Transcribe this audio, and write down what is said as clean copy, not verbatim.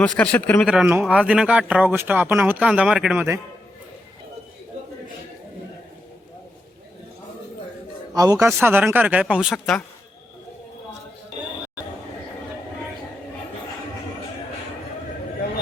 नमस्कार शेतकरी मित्रांनो, आज दिनांक 18 ऑगस्ट, आपण आहोत कांदा मार्केटमध्ये. आवक आज साधारण कारक आहे, पाहू शकता.